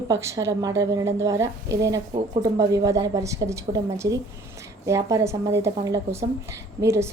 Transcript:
పక్షాల మాట వినడం ద్వారా ఏదైనా కుటుంబ వివాదాన్ని పరిష్కరించుకోవడం మంచిది. వ్యాపార సంబంధిత పనుల కోసం మీరు.